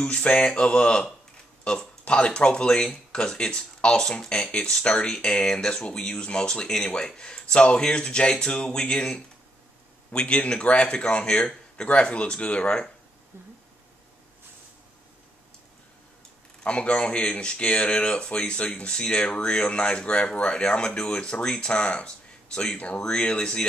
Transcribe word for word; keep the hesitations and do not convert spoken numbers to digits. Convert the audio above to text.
Huge fan of uh of polypropylene because it's awesome and it's sturdy, and that's what we use mostly anyway. So here's the J two. We getting we getting the graphic on here. The graphic looks good, right? Mm-hmm. I'm gonna go ahead and scale that up for you so you can see that real nice graphic right there. I'm gonna do it three times so you can really see